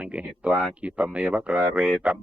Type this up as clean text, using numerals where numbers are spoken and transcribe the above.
gahetvā khippameva kāretabbaṃ.